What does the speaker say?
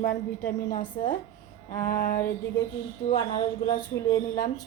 Vitamin আছে। আর এদিকে কিন্তু আনারসগুলো ছুলিয়ে নিলাম।